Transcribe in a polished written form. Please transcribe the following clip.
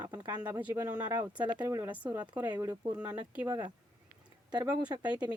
आपण कांदा भजी बनवणार आहोत. चला तर व्हिडिओला सुरुवात करूया. व्हिडिओ पूर्ण नक्की बघा. तर बघू शकता, इथे मी